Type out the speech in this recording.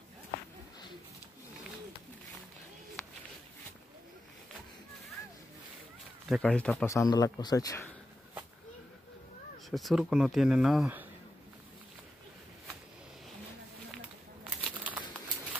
Ya casi está pasando la cosecha. Ese surco no tiene nada.